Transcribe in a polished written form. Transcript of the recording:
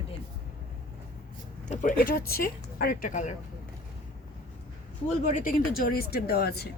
তারপর এটা হচ্ছে আরেকটা কালার, ফুল বডিতে কিন্তু জরি স্টেপ দেওয়া আছে।